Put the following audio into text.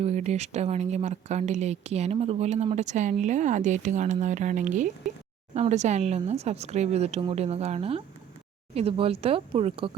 Video ഇഷ്ടമാണെങ്കിൽ മറക്കാണ്ട് like ചെയ്യാനും അതുപോലെ നമ്മുടെ ചാനൽ ആദ്യമായിട്ട് കാണുന്നവരാണെങ്കിൽ നമ്മുടെ ചാനലൊന്ന് സബ്സ്ക്രൈബ് ചെയ്തിട്ടും കൂടി ഒന്ന് കാണുക. ഇതുപോലത്തെ പുഴുക്കൊക്കെ.